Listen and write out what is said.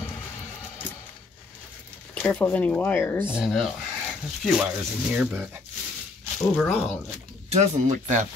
Careful of any wires. I know. There's a few wires in here, but overall, it doesn't look that